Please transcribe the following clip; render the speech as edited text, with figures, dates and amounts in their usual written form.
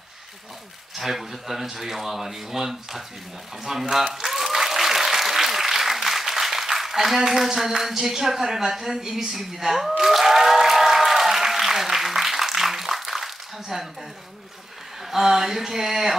잘 보셨다면 저희 영화 많이 응원 부탁드립니다. 감사합니다. 안녕하세요. 저는 제키 역할을 맡은 임희숙입니다. 반갑습니다, 여러분. 네, 감사합니다. 이렇게.